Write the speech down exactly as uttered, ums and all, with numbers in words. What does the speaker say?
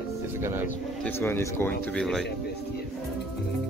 It's gonna. This one is going to be like. Best, yes.